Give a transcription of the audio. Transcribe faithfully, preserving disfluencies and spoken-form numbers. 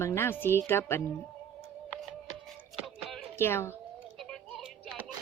บางนาวสีกับอัน แก้ว